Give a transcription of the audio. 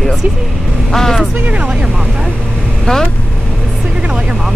Excuse me? Is this what you're going to let your mom drive? Huh? Is this what you're going to let your mom